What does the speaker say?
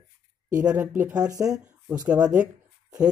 Error amplifier से, उसके बाद एक फेज।